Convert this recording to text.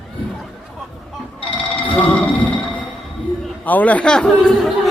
เอาแล้ว